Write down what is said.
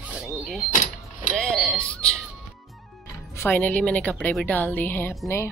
करेंगे rest. Finally मैंने कपड़े भी डाल दिए हैं अपने।